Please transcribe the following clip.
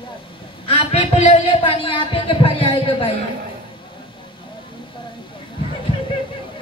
आपे बुलौले बानी, आपे के फरियाए के बाई।